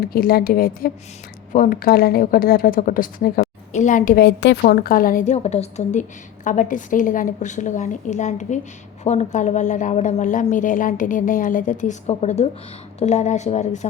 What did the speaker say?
ఇలాంటివి అయితే phone call అనేది ఒకటి తర్వాత ఒకటి వస్తుంది. ఇలాంటివి అయితే ఫోన్ కాల్ అనేది ఒకటి వస్తుంది. కాబట్టి స్త్రీలు కానీ పురుషులు కానీ ఇలాంటివి ఫోన్ కాల్ వల్ల రావడం వల్ల మీరు ఎలాంటి నిర్ణయాలు అయితే తీసుకోకూడదు. తులారాశి వారికి.